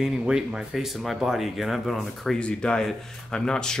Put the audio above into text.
Gaining weight in my face and my body again. I've been on a crazy diet. I'm not sure.